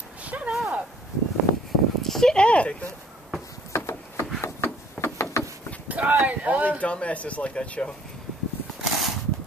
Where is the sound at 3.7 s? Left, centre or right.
Left.